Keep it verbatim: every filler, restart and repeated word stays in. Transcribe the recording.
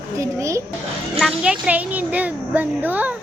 ಹೋಗ್ತಿದ್ವಿ. ನಮಗೆ ಟ್ರೈನಿಂದ ಬಂದು.